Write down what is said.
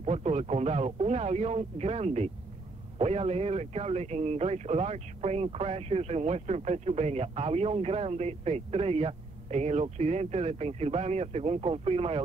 Aeropuerto del condado. Un avión grande. Voy a leer el cable en inglés. Large plane crashes in Western Pennsylvania. Avión grande se estrella en el occidente de Pensilvania, según confirman.